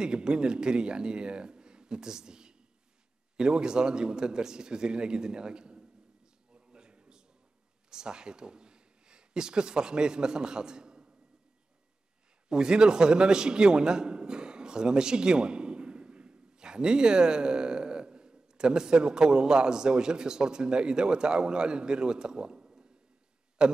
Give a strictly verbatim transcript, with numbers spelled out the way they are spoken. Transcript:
يقبين ال prix يعني نتزدي إلا وقي زران دي وانت درسي تذرينا كي دنيا غاك صحيتو est-ce que تفرح ما يتمثل خاطي وذين الخدمة ماشي كيون، الخدمة ماشي كيون، يعني تمثلوا قول الله عز وجل في سورة المائدة: وتعاونوا على البر والتقوى.